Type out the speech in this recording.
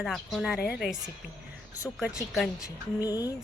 दाखवणार आहे रेसिपी सुकं चिकनची. मी.